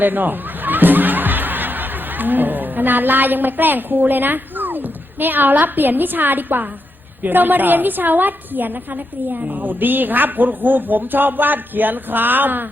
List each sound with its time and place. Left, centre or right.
0.0 s snicker: right
7.2 s speech: right